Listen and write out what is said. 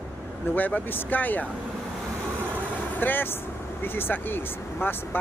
Nueva Vizcaya. 3, 16, Masbate.